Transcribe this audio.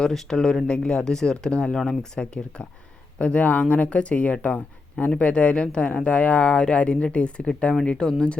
ഇഷ്ടമുള്ളവരുണ്ടെങ്കിൽ അത് ചേർത്തിട്ട് നല്ലോണം മിക്സാക്കി എടുക്കുക. അപ്പോൾ ഇത് അങ്ങനെയൊക്കെ ചെയ്യാം കേട്ടോ. ഞാനിപ്പോൾ ഏതായാലും അതായ ആ ഒരു അരിന്റെ ടേസ്റ്റ് കിട്ടാൻ വേണ്ടിയിട്ട് ഒന്നും.